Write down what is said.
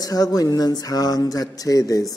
처하고 있는 상황 자체에 대해서.